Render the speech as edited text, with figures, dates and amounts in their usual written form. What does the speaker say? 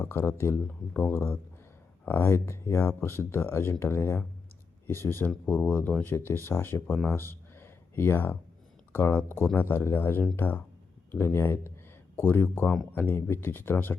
आकारातील डोंगरात आहेत या प्रसिद्ध अजिंठा लेण्या. इसवी सन पूर्व 200 ते 650 या काळात कोरण्यात आलेल्या अजिंठा लेणी आहेत. कोरीव काम आणि भित्तिचित्रांसाठी.